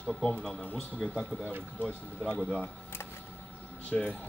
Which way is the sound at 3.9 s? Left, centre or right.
Left.